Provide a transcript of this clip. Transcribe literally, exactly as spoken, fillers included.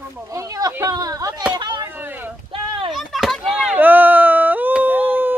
Thank you. Okay, hard. Turn. Oh!